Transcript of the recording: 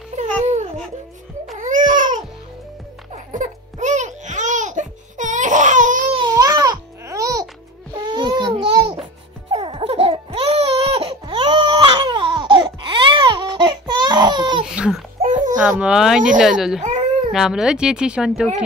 आमै नि, ल ल ल। हाम्रो जेठी सन्तोकी।